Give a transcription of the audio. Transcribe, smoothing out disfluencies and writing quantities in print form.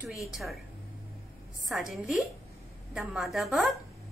To eat her. Suddenly, the mother bird